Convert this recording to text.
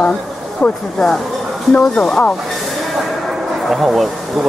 Put the nozzle off. 然后我如果。